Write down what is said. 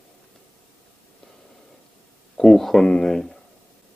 Кухонний.